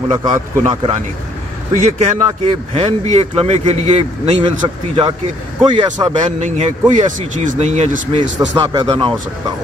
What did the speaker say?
मुलाकात को ना कराने की। तो ये कहना कि बहन भी एक लम्हे के लिए नहीं मिल सकती जाके, कोई ऐसा बैन नहीं है, कोई ऐसी चीज़ नहीं है जिसमें इस्तिस्ना पैदा ना हो सकता हो।